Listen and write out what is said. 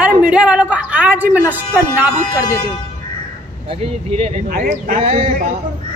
Media वालों को आज ही मैं नष्ट नाबूद कर देती हूँ। धीरे।